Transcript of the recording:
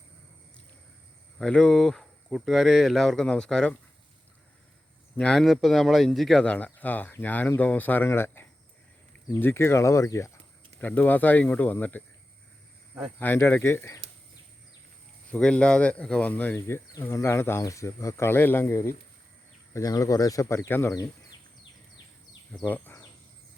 Hello കൂട്ടുകാരെ, എല്ലാവർക്കും നമസ്കാരം. ഞാനിപ്പോൾ നമ്മളെ ഇഞ്ചിക്കകത്താണ്. ഞാനും തോമസ് സാറും കൂടെ ഇഞ്ചിക്ക് കള പറിക്കുക. 2 മാസമായി ഇങ്ങോട്ട് വന്നിട്ട്. അതിന്റെ ഇടയ്ക്ക് സുഖമില്ലാതെ ഒക്കെ വന്നു എനിക്ക്, അതുകൊണ്ടാണ് താമസിച്ചത്. അപ്പോൾ കളയെല്ലാം കയറി. അപ്പോൾ ഞങ്ങൾ കുറേശ്ശെ പറിക്കാൻ തുടങ്ങി. അപ്പോൾ.